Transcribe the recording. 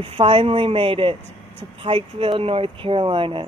Finally made it to Pikeville, North Carolina.